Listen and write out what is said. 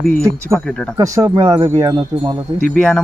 बियांची पाकिटं टाकली. कसं मिळालं बियाणं तुम्हाला ते? ती बियाणं.